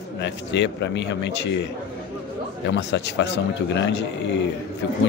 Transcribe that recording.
No FT, para mim realmente é uma satisfação muito grande e fico muito.